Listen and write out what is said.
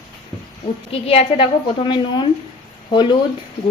কি কি আছে দেখো, প্রথমে নুন, হলুদ।